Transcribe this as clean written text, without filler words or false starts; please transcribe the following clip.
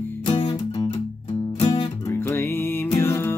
Reclaim your